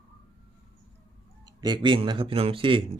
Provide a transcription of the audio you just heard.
เลขวิ่งนะครับพี่น้อง FC